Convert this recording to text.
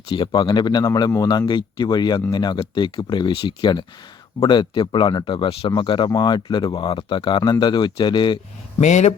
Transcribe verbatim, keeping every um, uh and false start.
അപ്പോൾ അങ്ങനെ പിന്നെ നമ്മൾ മൂന്നാം ഗേറ്റ് വഴി അങ്ങനെ അകത്തേക്ക് പ്രവേശിക്കുകയാണ്. ഇവിടെ എത്തിയപ്പോഴാണ് കേട്ടോ വിഷമകരമായിട്ടുള്ളൊരു വാർത്ത. കാരണം എന്താ ചോദിച്ചാൽ മേലെ.